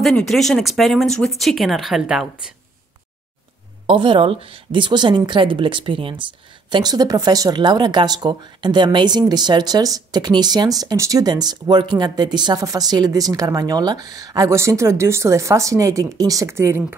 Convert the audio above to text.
The nutrition experiments with chicken are held out. Overall, this was an incredible experience. Thanks to the Professor Laura Gasco and the amazing researchers, technicians, and students working at the DISAFA facilities in Carmagnola, I was introduced to the fascinating insect rearing